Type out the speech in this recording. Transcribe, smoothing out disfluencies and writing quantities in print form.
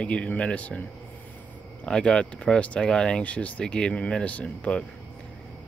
Give you medicine. I got depressed, I got anxious, they gave me medicine, but